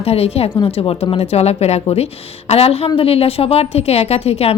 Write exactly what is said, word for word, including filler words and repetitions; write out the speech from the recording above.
রেখে এখন হচ্ছে বর্তমানে চলাফেরা করি। আর আলহামদুলিল্লাহ সবার থেকে একা থেকে আমি।